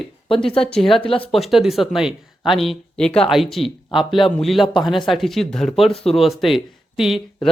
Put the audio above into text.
पण तिचा चेहरा तिला स्पष्ट दिसत नाही आणि एका आईची आपल्या मुलीला पाहण्यासाठीची धडपड सुरू असते. ती.